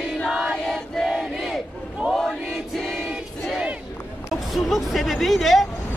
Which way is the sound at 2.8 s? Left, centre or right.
Centre.